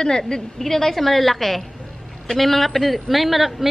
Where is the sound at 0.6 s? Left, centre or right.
Centre.